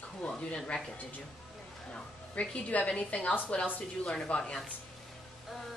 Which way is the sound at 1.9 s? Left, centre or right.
Left.